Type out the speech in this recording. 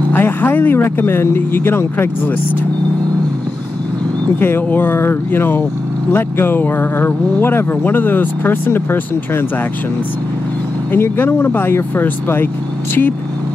I highly recommend you get on Craigslist, okay, or, you know, Letgo or whatever, one of those person-to-person transactions. And you're gonna wanna buy your first bike cheap.